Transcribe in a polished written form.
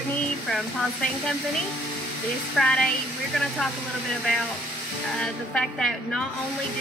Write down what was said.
From Paws Paint Company. This Friday, we're going to talk a little bit about the fact that not only